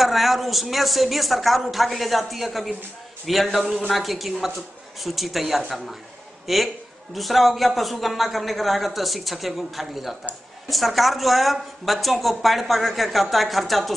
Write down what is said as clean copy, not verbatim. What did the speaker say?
कर रहे हैं और उसमें से भी सरकार उठा के ले जाती है, कभी VLW बना के कीमत सूची तैयार करना है एक, दूसरा हो गया पशु गणना करने का रहेगा तो शिक्षक को उठा के ले जाता है। सरकार जो है बच्चों को पैर पकड़ के कहता है खर्चा तो।